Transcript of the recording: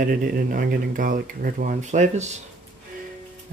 Added it in onion and garlic red wine flavors.